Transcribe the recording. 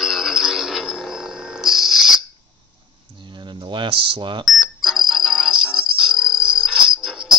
And in the last slot.